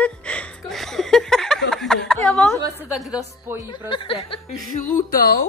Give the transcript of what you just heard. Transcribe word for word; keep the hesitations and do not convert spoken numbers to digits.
Já mám. Můžeme se tak kdo spojí prostě žlutou.